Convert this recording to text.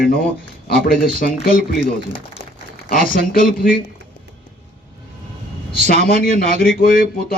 આપણે જે સંકલ્પ લીધો છે, આ સંકલ્પથી સામાન્ય નાગરિકોએ પોતા